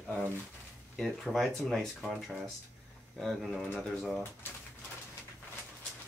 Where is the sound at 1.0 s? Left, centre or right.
Centre.